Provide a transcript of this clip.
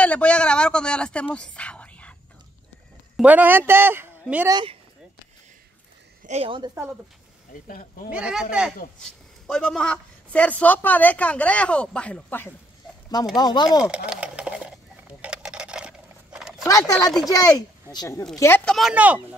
Les voy a grabar cuando ya la estemos saboreando. Bueno, gente, miren. Ey, ¿a dónde está el otro? Ahí está. Miren, gente. Hoy vamos a hacer sopa de cangrejo. Bájelo, bájelo. Vamos, vamos, vamos. Suéltala, DJ. Quieto, mono.